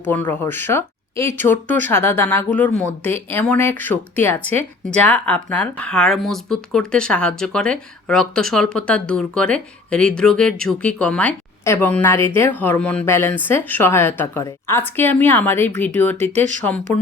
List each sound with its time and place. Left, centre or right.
0.1 s speech: centre
16.3 s speech: right
16.6 s speech: centre